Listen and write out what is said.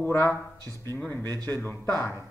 Ci spingono invece lontani.